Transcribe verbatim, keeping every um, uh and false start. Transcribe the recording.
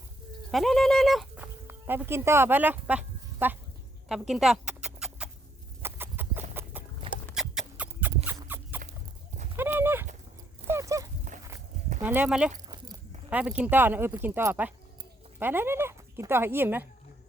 ไปเร็วเร็วเร็วเร็ว ไปไปกินต่อไปแล้วไปไป กลับไปกินต่อ ไปได้นะ จ้าจ้า มาเร็วมาเร็ว ไปไปกินต่อนะเออไปกินต่อไป ไปเร็วเร็วเร็วกินต่อให้อิ่มนะ